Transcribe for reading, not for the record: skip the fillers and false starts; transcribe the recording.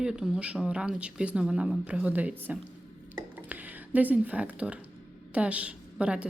Тому що рано чи пізно вона вам пригодиться. Дезінфектор теж берете.